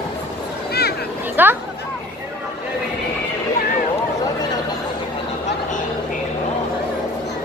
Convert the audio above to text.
이거?